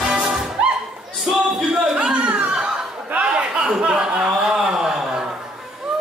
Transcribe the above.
Стоп, кидай! А.